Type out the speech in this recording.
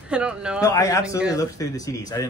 I don't know. No, I absolutely looked through the CDs. I didn't.